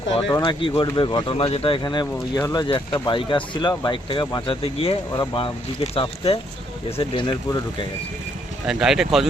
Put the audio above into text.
ঘটনা কি ঘটবে, ঘটনা যেটা এখানে ইয়ে হলো যে একটা বাইক আসছিল, বাইকটাকে বাঁচাতে গিয়ে ওরা বাঁ দিকে চাপতে এসে ড্রেনের পুরো ঢুকে গেছে। গাড়িটা কজন?